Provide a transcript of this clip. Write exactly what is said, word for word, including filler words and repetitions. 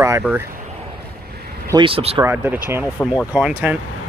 Please subscribe to the channel for more content.